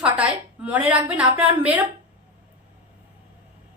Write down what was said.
ফাটায়, মনে রাখবেন আপনার মেয়ের।